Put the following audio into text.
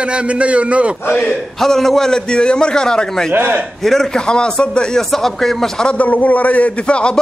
Aaminay oo noo og hadalna waa la diidaya. Markaan aragnay hirarka xamaasadda iyo sacabka iyo mashxaradda lagu laray ee difaaca.